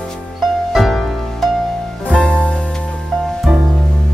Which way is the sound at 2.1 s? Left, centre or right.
Left.